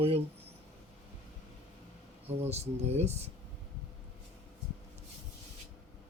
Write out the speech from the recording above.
Oyun havasındayız.